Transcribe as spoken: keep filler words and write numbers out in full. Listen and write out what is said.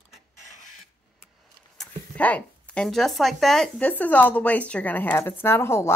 Okay, and just like that, this is all the waste you're gonna have. It's not a whole lot.